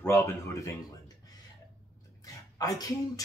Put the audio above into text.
Robin Hood of England. I came to